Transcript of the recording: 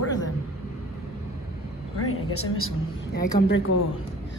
Of them. Alright, I guess I missed one. Icon Brickle.